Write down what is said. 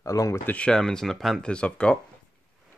along with the Shermans and the Panthers I've got.